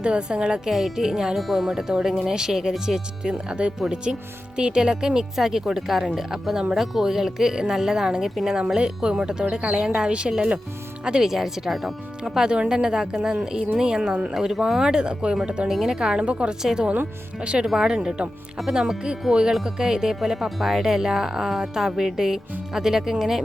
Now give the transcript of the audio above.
ദിവസങ്ങളൊക്കെ ആയിട്ട് ഞാൻ കോഴിമുട്ടത്തോട് ഇങ്ങനെ ശേഖരിച്ച് വെച്ചിട്ട് അത് പൊടിച്ച് തീറ്റയിലൊക്കെ മിക്സാക്കി കൊടുക്കാറുണ്ട്. അപ്പോൾ നമ്മുടെ കോഴികൾക്ക് നല്ലതാണെങ്കിൽ പിന്നെ നമ്മൾ കോഴിമുട്ടത്തോട് കളയേണ്ട ആവശ്യമില്ലല്ലോ, അത് വിചാരിച്ചിട്ടാട്ടോ. അപ്പോൾ അതുകൊണ്ട് തന്നെ ഇതാക്കുന്ന ഇന്ന് ഞാൻ ഒരുപാട് കോഴിമുട്ടത്തോട് ഇങ്ങനെ കാണുമ്പോൾ കുറച്ചേ തോന്നും, പക്ഷെ ഒരുപാടുണ്ട് കേട്ടോ. അപ്പോൾ നമുക്ക് കോഴികൾക്കൊക്കെ ഇതേപോലെ പപ്പായയുടെ ഇല, തവിട് അതിലൊക്കെ ഇങ്ങനെ